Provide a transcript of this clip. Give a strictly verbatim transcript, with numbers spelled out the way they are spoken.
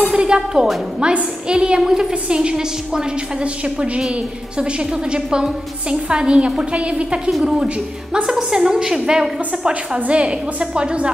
Obrigatório, mas ele é muito eficiente nesse, quando a gente faz esse tipo de substituto de pão sem farinha, porque aí evita que grude. Mas se você não tiver, o que você pode fazer é que você pode usar.